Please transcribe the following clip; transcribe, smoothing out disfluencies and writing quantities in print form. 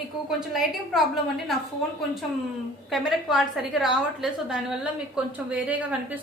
మీకు కొంచెం lighting problem అండి, నా ఫోన్ కొంచెం కెమెరా క్వాలిటీ సరిగ్గా రావట్లేదు. సో దానివల్ల మీకు కొంచెం వేరేగా కనిపిస్తుంది.